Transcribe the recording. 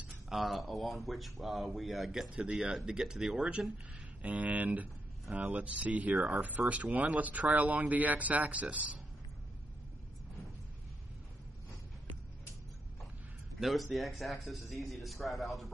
Along which we get to the origin. And let's see here, our first one. Let's try along the x-axis. Notice the x-axis is easy to describe algebraically.